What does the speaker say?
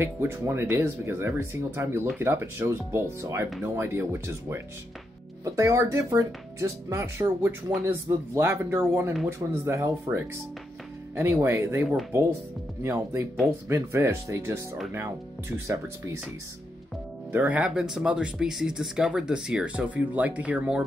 Pick which one it is because every single time you look it up, it shows both, so I have no idea which is which. But they are different, just not sure which one is the lavender one and which one is the Helfrich's. Anyway, they were both, you know, they've both been fish, they just are now two separate species. There have been some other species discovered this year, so if you'd like to hear more